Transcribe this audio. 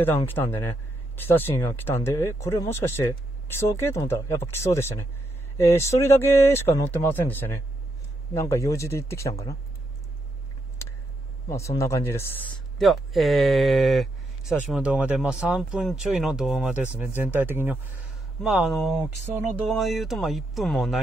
団来たんでね、北新が来たんで、これもしかして、寄贈系と思ったら、やっぱ寄贈でしたね。一人だけしか乗ってませんでしたね。なんか用事で行ってきたんかな。まあそんな感じです。では、久しぶりの動画で、まあ3分ちょいの動画ですね、全体的には。まあ基礎の動画で言うと、まあ1分もない。